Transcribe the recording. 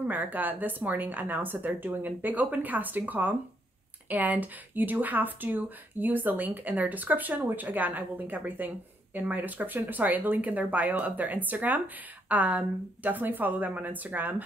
America this morning announced that they're doing a big open casting call, and you do have to use the link in their description, which again, I will link everything in my description, sorry, the link in their bio of their Instagram. Definitely follow them on Instagram.